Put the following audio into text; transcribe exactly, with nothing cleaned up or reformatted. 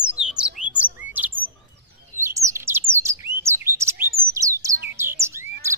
(no speech)